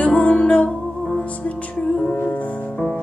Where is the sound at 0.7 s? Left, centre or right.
Centre.